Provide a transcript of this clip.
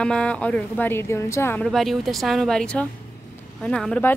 आमा अरूहरूको बारी हेर्दै हुनुहुन्छ। हाम्रो बारी उता सानो बारी छ होइन, हाम्रो बारी।